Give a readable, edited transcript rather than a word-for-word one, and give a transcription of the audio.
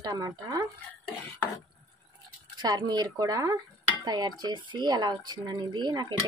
టమాటా. ఒకసారి మీరు కూడా తయారు చేసి ఎలా వచ్చిందనేది నాకైతే.